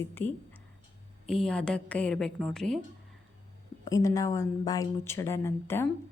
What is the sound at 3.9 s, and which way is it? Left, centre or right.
A woman's voice, centre.